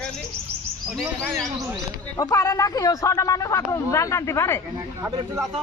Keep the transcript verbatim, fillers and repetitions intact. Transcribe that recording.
ও পারে নাকি? ও ছটা মানুষ অত জাল টানতে পারে?